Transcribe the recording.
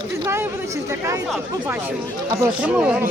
Пізнає вона чи злякається, побачимо. А ви отримали?